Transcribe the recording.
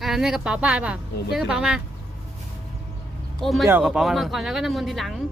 ในกระเป๋าป้าหรือเปล่าเรียกกระเป๋ามา โอมมา เดี๋ยวกระเป๋ามา โอมมาก่อนแล้วก็น้ำมนต์ทีหลัง